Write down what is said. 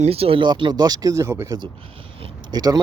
নিচে হইলেও আপনার 10 কেজি হবে খেজুর। এটার।